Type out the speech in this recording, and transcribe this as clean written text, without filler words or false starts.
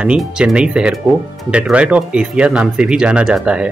चेन्नई शहर को Detroit of Asia नाम से भी जाना जाता है।